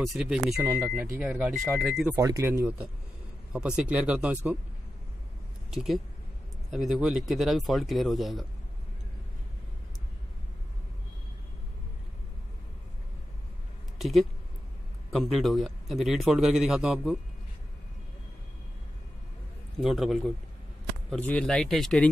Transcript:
सिर्फ ignition on रखना है, ठीक है। अगर गाड़ी स्टार्ट रहती है तो फॉल्ट क्लियर नहीं होता। वापस से क्लियर करता हूँ इसको, ठीक है। अभी देखो लिख के दे रहा, अभी फॉल्ट क्लियर हो जाएगा, ठीक है, कंप्लीट हो गया। अभी रीड फॉल्ट करके दिखाता हूँ आपको, no trouble code. और जो ये लाइट है स्टीयरिंग।